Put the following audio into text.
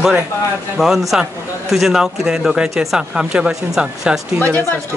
बरें भावान सांग तुजें नांव कितें दोगांयचें सांग, आमचे भाशेन सांग. साश्टी जाल्यार साश्टी.